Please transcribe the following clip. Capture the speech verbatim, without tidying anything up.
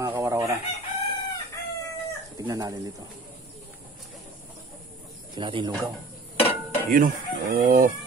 Mga kawarawara. Tignan natin dito. Tignan natin yung lugaw. Ayun oh. Oh.